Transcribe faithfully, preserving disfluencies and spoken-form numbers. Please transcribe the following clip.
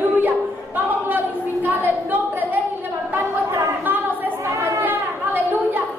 Aleluya. Vamos a glorificar el nombre de Él y levantar nuestras manos esta mañana. Aleluya.